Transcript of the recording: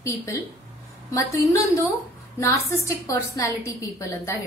People ಮತ್ತು ಇನ್ನೊಂದು ನಾರ್ಸಿಸ್ಟಿಕ್ personality people ಅಂತ.